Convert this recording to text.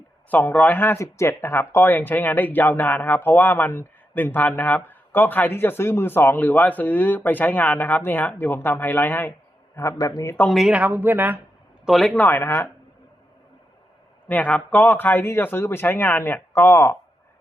257 นะครับ ก็ยังใช้งานได้อีกยาวนานนะครับ เพราะว่ามัน 1,000 นะครับ ก็ใครที่จะซื้อมือสองหรือว่าซื้อไปใช้งานนะครับนี่ฮะเดี๋ยวผมทำไฮไลท์ให้นะครับ แบบนี้ตรงนี้นะครับเพื่อนๆนะ ตัวเล็กหน่อยนะฮะ เนี่ยครับ ก็ใครที่จะซื้อไปใช้งานเนี่ยก็